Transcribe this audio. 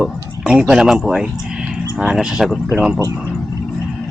Ang iba naman po ay nasasagot ko naman po.